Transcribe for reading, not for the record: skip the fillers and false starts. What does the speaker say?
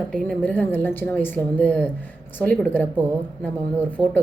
அப்படின்னு மிருகங்கள்லாம் சின்ன வயசில் வந்து சொல்லிக் கொடுக்குறப்போ நம்ம வந்து ஒரு ஃபோட்டோ.